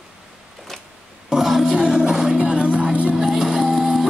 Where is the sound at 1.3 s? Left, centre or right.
Centre.